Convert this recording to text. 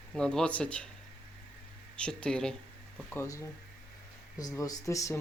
На 24 показую. З 27.